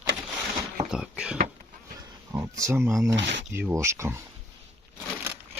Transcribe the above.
Так. Оце в мене іошка.